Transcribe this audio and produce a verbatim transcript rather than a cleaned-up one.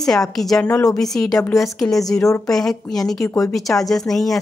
से आपकी general O B C E W S के लिए ज़ीरो रुपये है, यानी कि कोई भी चार्जेस नहीं है।